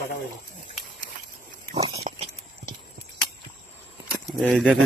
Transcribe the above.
এই দেখেন।